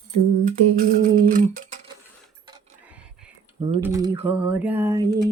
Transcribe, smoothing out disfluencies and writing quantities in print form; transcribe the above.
তুতে। হরিহরায়।